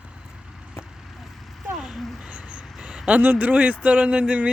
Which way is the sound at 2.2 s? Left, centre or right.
Centre.